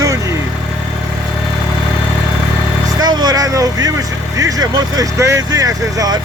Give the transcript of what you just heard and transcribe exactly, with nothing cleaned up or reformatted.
Znowu rano wiem, że, że mo coś do jedzenia się załatwi.